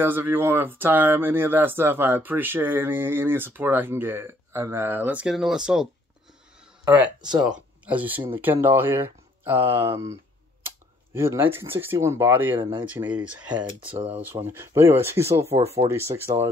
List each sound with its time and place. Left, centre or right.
0.0 s speech: centre
6.8 s a sound: centre
7.2 s speech: centre
7.4 s speech: centre
11.1 s speech: centre
13.6 s speech: centre
13.9 s speech: centre
15.4 s speech: right
15.9 s speech: centre